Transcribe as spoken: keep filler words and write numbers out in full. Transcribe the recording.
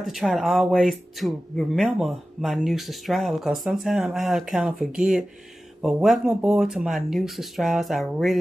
To try to always to remember my new subscriber, because sometimes I kind of forget. But welcome aboard to my new subscribers. I really